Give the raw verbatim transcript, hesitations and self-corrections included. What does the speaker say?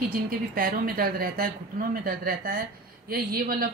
कि जिनके भी पैरों में दर्द रहता है, घुटनों में दर्द रहता है, या ये वाला।